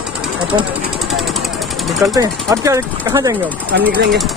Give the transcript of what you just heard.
अपन निकलते हैं। अब क्या कहाँ जाएंगे? हम निकलेंगे।